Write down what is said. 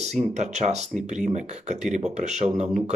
Sin ta častni priimek, kateri bo prešel na vnuka.